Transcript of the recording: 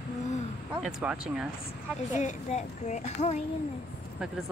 It's watching us. Is it that great? Oh my goodness. Look at his